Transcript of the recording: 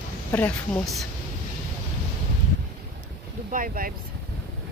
Prea frumos. Dubai vibes.